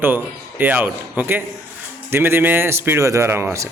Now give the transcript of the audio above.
એ out. Okay, ધીમે ધીમે speed વધારવામાં આવશે.